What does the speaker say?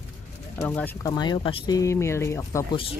Kalau nggak suka mayo pasti milih octopus.